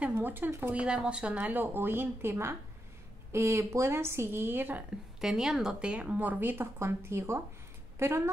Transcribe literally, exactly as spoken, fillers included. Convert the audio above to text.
Mucho en tu vida emocional o, o íntima, eh, pueden seguir teniéndote morbitos contigo, pero no.